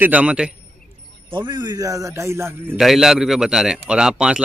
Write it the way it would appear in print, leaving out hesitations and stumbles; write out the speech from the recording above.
दामत है? तो भी 2.5 लाख रुपये। 2.5 लाख रुपये बता रहे हैं और आप 5।